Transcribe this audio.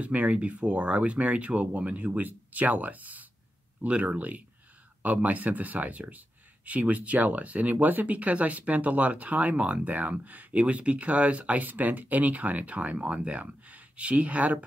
Married before, I was married to a woman who was jealous, literally, of my synthesizers. She was jealous, and it wasn't because I spent a lot of time on them. It was because I spent any kind of time on them. She had a